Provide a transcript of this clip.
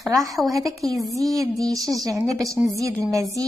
نفرح، وهذا كيزيد يشجعني باش نزيد المزيد.